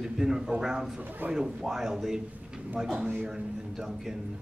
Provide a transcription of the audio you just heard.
It had been around for quite a while. Michael Mayer and Duncan.